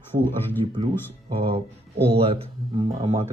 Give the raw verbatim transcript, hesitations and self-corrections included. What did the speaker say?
Full H D, O L E D.